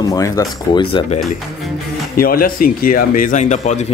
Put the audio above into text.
Tamanho das coisas, Isabelle. E olha assim, que a mesa ainda pode vir.